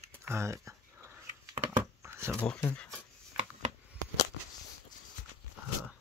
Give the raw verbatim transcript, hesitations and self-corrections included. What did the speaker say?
Alright. Is it working? Uh.